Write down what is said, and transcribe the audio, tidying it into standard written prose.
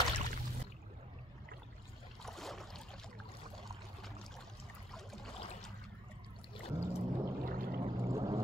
(no speech)